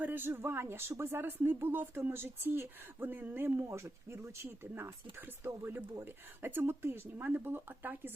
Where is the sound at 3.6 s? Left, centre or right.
Right.